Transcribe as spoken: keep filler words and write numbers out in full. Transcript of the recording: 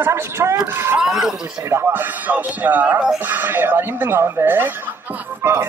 삼십 초 남겨두고 있습니다. 자, 많이 힘든 가운데.